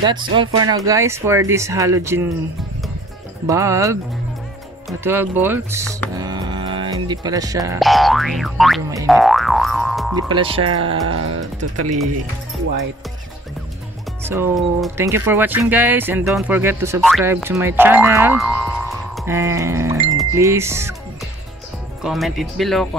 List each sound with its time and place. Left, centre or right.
0.0 s speech: centre
3.4 s speech: centre
6.1 s music: centre
10.1 s speech: centre
10.7 s speech: right
14.2 s speech: centre
22.0 s speech: centre